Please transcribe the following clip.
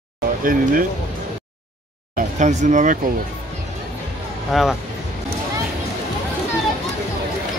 Enini tənzimləmək olur. Əla.